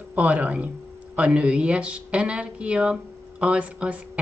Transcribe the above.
Arany. A nőies energia az az.